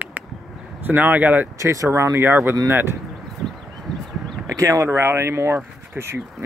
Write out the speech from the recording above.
So now I gotta chase her around the yard with a net. I can't let her out anymore because she,